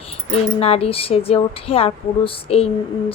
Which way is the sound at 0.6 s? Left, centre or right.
Left.